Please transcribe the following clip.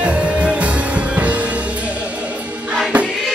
I need.